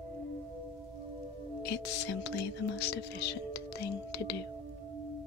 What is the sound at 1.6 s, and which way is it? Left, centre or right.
Speech, left.